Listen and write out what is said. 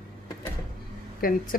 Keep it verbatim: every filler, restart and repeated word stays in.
كنتبت.